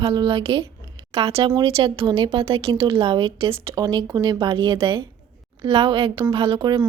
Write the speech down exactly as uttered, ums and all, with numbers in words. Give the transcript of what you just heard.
ভালো লাগে। কাঁচামরিচ আর ধনে পাতা কিন্তু লাউয়ের টেস্ট অনেক গুণে বাড়িয়ে দেয়। লাউ একদম ভালো করে।